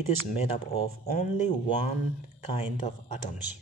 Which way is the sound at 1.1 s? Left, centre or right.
Centre.